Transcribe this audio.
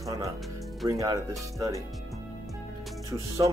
Trying to bring out of this study. To sum